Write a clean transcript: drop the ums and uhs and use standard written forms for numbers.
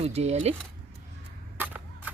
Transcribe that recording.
Use చేయాలి.